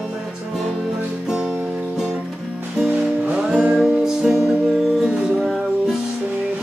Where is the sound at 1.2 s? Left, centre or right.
Centre.